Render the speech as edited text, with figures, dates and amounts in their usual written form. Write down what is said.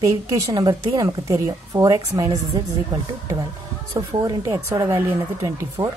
இப்போ equation number 3 நமக்கு தெரியும், 4x minus z is equal to 12. So 4 into எக்ஸோட வேல்யூ என்னது? 24.